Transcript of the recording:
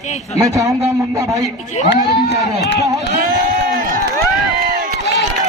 मैं चाहूंगा मुन्ना भाई हमारे बीच आ जाए। बहुत।